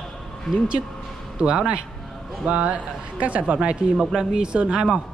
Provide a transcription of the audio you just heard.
Những chiếc tủ áo này và các sản phẩm này thì Mộc Lan Huy sơn hai màu.